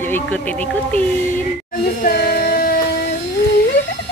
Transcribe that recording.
Yuk ikutin, ikutin. Mister.